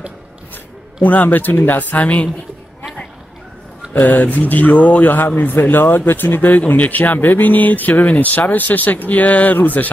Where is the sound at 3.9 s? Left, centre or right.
Left.